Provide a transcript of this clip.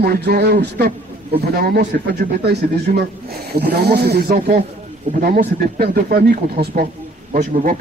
En lui disant oh, stop. Au bout d'un moment, c'est pas du bétail, c'est des humains. Au bout d'un moment, c'est des enfants. Au bout d'un moment, c'est des pères de famille qu'on transporte. Moi, je me vois.